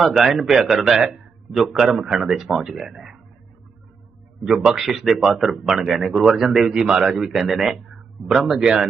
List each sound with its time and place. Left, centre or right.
0.0 s speech: centre
2.3 s speech: centre
4.4 s speech: centre
7.1 s speech: centre